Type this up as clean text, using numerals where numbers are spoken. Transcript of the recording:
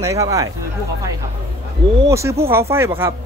ไหนครับอ้าย ชื่อภูเขาไฟครับ โอ้ ชื่อภูเขาไฟบ่ครับ